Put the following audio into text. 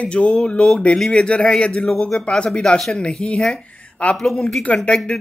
जो लोग daily Vaser हैं या जिन लोगों के पास अभी राशन नहीं है, आप लोग उनकी कंटेक्ट।